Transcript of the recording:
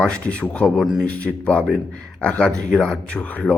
5টি সুখবর নিশ্চিত পাবেন। একাধিক রাজ্য।